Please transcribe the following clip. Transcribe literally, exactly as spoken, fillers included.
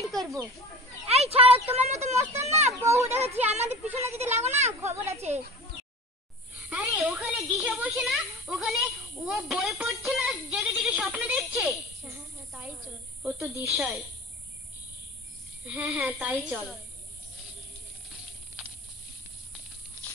করব। এই ছাড়ো, তোমার মতো মস্তান না বহু দেখেছি, আমাদের পিছনে যদি লাগো না খবর আছে। আরে ওখানে দিশা বসে না, ওখানে ও বই পড়ছে না, জেগে জেগে স্বপ্ন দেখছে। হ্যাঁ তাই চল। ও তো দিশাই। হ্যাঁ হ্যাঁ তাই চল।